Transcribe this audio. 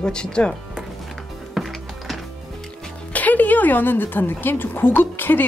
이거 진짜 캐리어 여는 듯한 느낌? 좀 고급 캐리어.